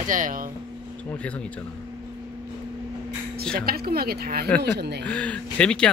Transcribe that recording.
맞아요. 정말 개성 있잖아. 진짜 참. 깔끔하게 다 해놓으셨네. 재밌게.